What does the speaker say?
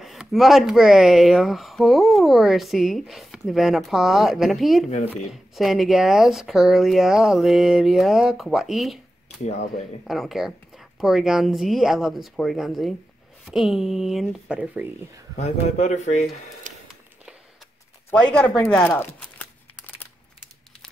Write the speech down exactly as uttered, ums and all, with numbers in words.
Mudbray, Horsea, Venapod, Venipede, Venipede. Sandygast, Kirlia, Olivia, Kawaii. Kiawe. I don't care. Porygon Z. I love this Porygon Z. And Butterfree. Bye bye, Butterfree. Why you gotta bring that up?